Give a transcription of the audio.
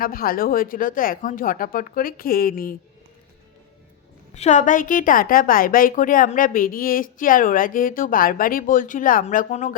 ভালো হয়েছিল, তো এখন ঝটাপট করে খেয়ে নিই। সবাইকে tata bye bye করে আমরা বেরিয়ে এসেছি। আর ওরা যেহেতু বারবারই বলছিল আমরা কোনো